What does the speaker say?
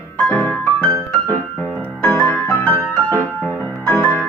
(no speech)